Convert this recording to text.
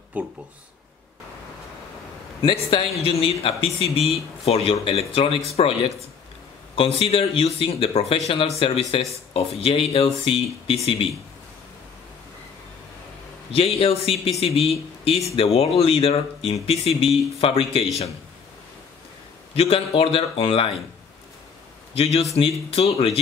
Purpose. Next time you need a PCB for your electronics project, consider using the professional services of JLCPCB. JLCPCB is the world leader in PCB fabrication. You can order online. You just need to register.